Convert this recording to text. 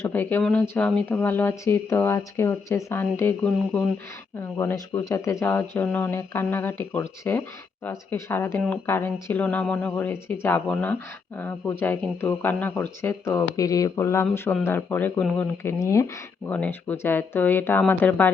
সবাই কেমন আছো? আমি তো ভালো আছি। তো আজকে হচ্ছে সানডে, গুনগুন গণেশ পূজাতে যাওয়ার জন্য অনেক কান্নাকাটি করছে। তো আজকে সারাদিন কারেন্ট ছিল না, মনে করেছি যাব না পূজায়, কিন্তু কান্না করছে। তো বেরিয়ে পড়লাম সন্ধ্যার পরে গুনগুনকে নিয়ে গণেশ পূজায়। তো এটা আমাদের বাড়ি।